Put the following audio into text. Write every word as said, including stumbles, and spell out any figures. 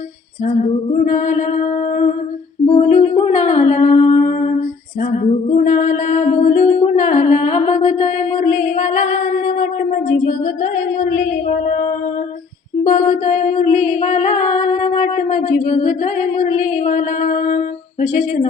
सांगू कुणाला, बोलू कुणाला, सांगू कुणाला, बोलू कुणाला, बघतोय मुरलीवाला अन्न वाट माझी बघतोय मुरलीवाला, बघतोय मुरलीवाला अन्न वाट माझी बघतोय मुरलीवाला. कसेच.